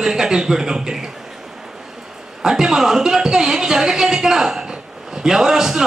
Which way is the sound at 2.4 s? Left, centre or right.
Centre.